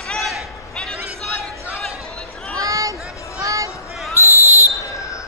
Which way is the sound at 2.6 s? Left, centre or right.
Right.